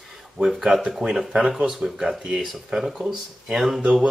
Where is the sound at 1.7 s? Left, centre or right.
Centre.